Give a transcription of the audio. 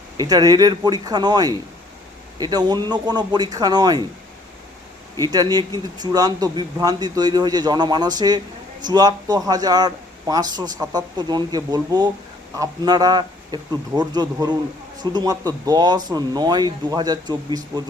এটা রেলের পরীক্ষা নয়, এটা অন্য কোনো পরীক্ষা নয়। এটা নিয়ে কিন্তু চূড়ান্ত বিভ্রান্তি তৈরি হয়েছে জনমানসে। 74,577 জনকে বলবো, আপনারা একটু ধৈর্য ধরুন, শুধুমাত্র 10/9/2024 পর্যন্ত।